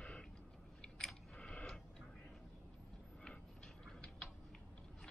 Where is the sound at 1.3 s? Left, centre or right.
Centre.